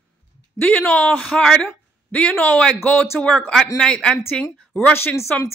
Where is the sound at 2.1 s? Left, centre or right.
Left.